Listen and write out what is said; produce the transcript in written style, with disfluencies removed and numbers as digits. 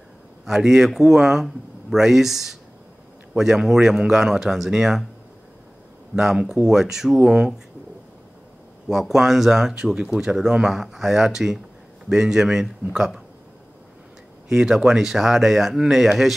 Aliyekuwa Rais wa Jamhuri ya Muungano wa Tanzania na mkuu wa chuo wa kwanza Chuo Kikuu cha Dodoma, hayati Benjamin Mkapa. Hii itakuwa ni shahada ya nne ya heshima.